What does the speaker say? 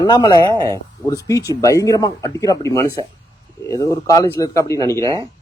அண்ணாமலை ஒரு ஸ்பீச் பயங்கரமாக அடிக்கிற அப்படி மனுஷன், ஏதோ ஒரு காலேஜில் இருக்கா அப்படின்னு நினைக்கிறேன்.